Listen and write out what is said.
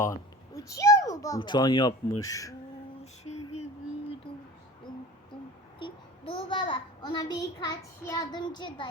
Uçuyor mu baba? Uçan yapmış. Dur baba, ona birkaç yardımcı da.